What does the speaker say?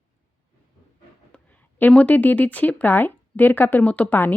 এর মধ্যে দিয়ে দিচ্ছি প্রায় 1.5 কাপের মতো পানি।